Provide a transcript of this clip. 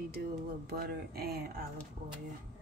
Do a little butter and olive oil.